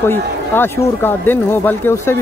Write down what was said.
कोई आशूर का दिन हो, बल्कि उससे भी।